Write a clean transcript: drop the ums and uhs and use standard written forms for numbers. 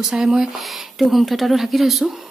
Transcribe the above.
গুচাই মই এইটো হোম থিয়েটাৰটো ঢাকি থৈছোঁ।